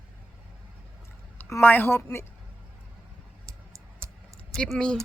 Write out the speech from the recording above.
My hope give me.